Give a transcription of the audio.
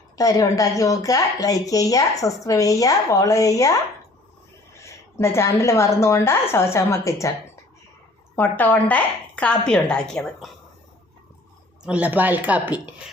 എല്ലാവരും ഉണ്ടാക്കി നോക്കുക, ലൈക്ക് ചെയ്യുക, സബ്സ്ക്രൈബ് ചെയ്യുക, ഫോളോ ചെയ്യുക. എന്റെ ചാനൽ മറന്നുകൊണ്ട ശോശാമ്മ കിച്ചൺ. മുട്ട കൊണ്ട് കാപ്പി ഉണ്ടാക്കിയത്, അല്ല പാൽ കാപ്പി.